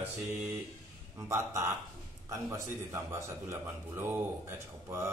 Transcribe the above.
Si 4 tak kan pasti ditambah 180 X over.